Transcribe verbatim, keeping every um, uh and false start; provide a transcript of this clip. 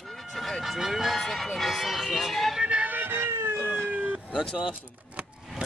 Jewelry ones look like there's so much easier. That's awesome.